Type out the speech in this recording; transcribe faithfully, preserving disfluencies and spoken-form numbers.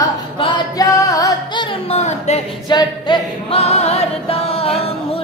ख्वाजा करमां ते छट्टे मारदा।